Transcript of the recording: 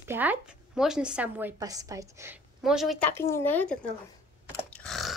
Спят, можно самой поспать. Может быть, так и не надо, но.